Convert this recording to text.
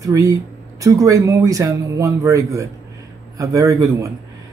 Two great movies and one very good, a very good one.